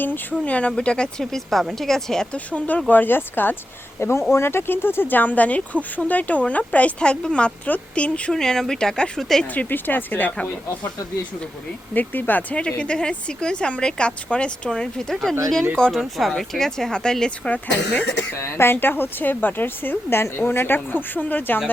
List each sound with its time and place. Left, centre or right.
0.0 s speech: left; by 2.2 s centre
2.3 s speech: centre
4.0 s speech: left; by 9.5 s centre
9.6 s speech: left
11.9 s speech: left; by 17.5 s centre
18.3 s speech: left